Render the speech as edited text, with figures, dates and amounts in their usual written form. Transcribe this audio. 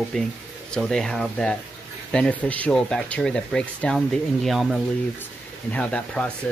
So they have that beneficial bacteria that breaks down the Endiandra leaves and have that process.